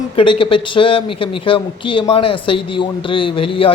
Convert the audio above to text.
கிடைக்கப்பெற்ற மிக மிக முக்கியமான செய்தி ஒன்று வெளியாகி.